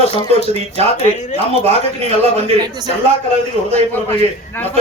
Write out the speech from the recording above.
ಸಂತೋಷದ ಈ ಜಾತ್ರೆ ನಮ್ಮ ಭಾಗಕ್ಕೆ ನೀವೆಲ್ಲ ಬಂದಿರಿ. ಎಲ್ಲಾ ಕಲಾವಿದರಿಗೆ ಹೃದಯಪೂರ್ವಕವಾಗಿ.